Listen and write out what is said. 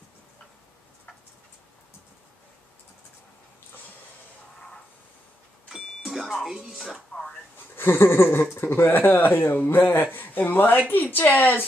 Got 87. Where are you, man? And Monkey Chest.